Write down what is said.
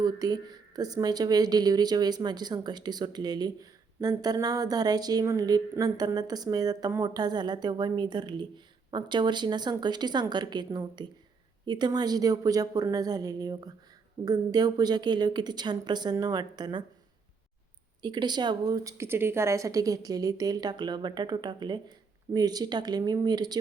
होती. तस्मैच्या वेळेस, डिलिव्हरीच्या वेळेस माझी संकष्टी सुटलेली. नंतर ना धरायची म्हणली, नंतर ना तस्मै आता मोठा झाला तेव्हा मी धरली. मागच्या वर्षी ना संकष्टी संकर्क येत नव्हती. इथे माझी देवपूजा पूर्ण झालेली हो का. देवपूजा केल्यावर किती छान प्रसन्न वाटतं ना. इकडे शाबू खिचडी करायसाठी घेतलेली, तेल टाकलं, बटाटो टाकले, मिरची टाकली. मी मिरची.